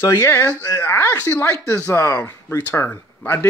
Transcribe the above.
So yeah, I actually like this return. I